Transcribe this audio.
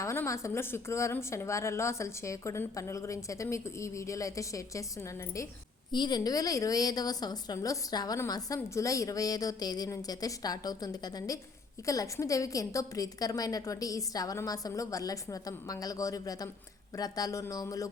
శ్రావణ మాసంలో శుక్రవారం శనివారాల్లో అసలు చేయకూడని పనుల గురించి అయితే మీకు ఈ వీడియోలో అయితే షేర్ చేస్తున్నానండి. ఈ 2025వ సంవత్సరంలో శ్రావణ మాసం జూలై 25వ తేదీ నుంచి అయితే స్టార్ట్ అవుతుంది కదండి. ఇక లక్ష్మీదేవికి ఎంతో ప్రీతికరమైనటువంటి ఈ శ్రావణ మాసంలో వరలక్ష్మి వ్రతం, మంగళగౌరి వ్రతం, వ్రతాలు, నోములు,